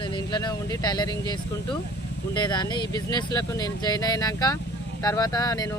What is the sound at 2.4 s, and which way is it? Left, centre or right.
Speech, centre.